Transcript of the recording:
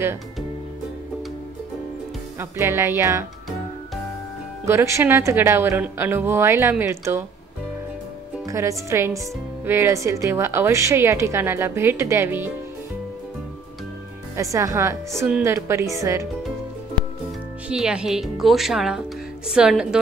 आपल्याला या गोरक्षनाथ गडावरून अनुभवायला मिळतो. खरंच फ्रेंड्स, वेळ असेल तेव्हा अवश्य या ठिकाणाला भेट द्यावी. असा हा सुंदर परिसर. ही आहे गोशाळा. सन.